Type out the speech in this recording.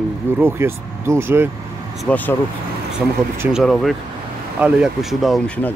Ruch jest duży, zwłaszcza ruch samochodów ciężarowych, ale jakoś udało mi się nagrać.